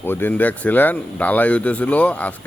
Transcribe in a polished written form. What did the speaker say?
ওই দিন দেখছিলেন ঢালাই হইতেছিল, আজকে।